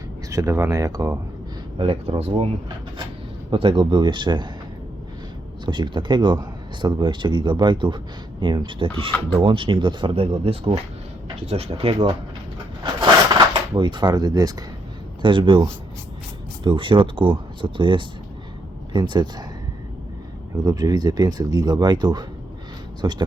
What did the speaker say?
I sprzedawane jako elektrozłom. Do tego był jeszcze coś takiego, 120 GB. Nie wiem, czy to jakiś dołącznik do twardego dysku, czy coś takiego, bo i twardy dysk też był w środku. Co to jest? 500, jak dobrze widzę, 500 GB. Coś takiego.